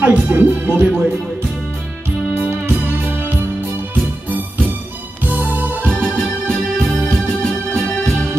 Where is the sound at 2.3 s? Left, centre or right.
Right.